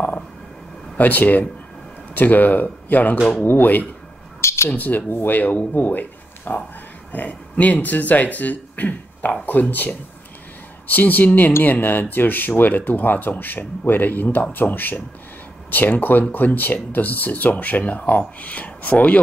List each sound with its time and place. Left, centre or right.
0.9 s speech: left
4.4 s a sound: left
4.6 s speech: left